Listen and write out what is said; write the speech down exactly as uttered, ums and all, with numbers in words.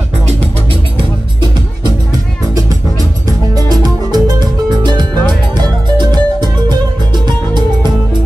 (no speech)